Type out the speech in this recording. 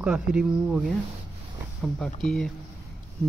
काफ़ी रिमूव हो गया, अब बाकी ये।